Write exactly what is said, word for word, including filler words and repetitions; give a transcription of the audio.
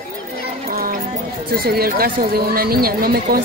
Um, sucedió el caso de una niña, no me consta.